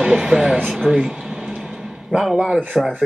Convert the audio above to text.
A fast street. Not a lot of traffic.